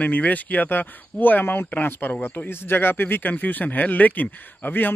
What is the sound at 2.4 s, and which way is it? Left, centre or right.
Speech, left.